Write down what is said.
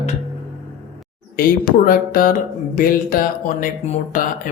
এই প্রোডাক্টটার বেলটা অনেক মোটা।